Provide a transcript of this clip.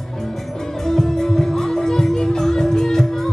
Aja dipadhano.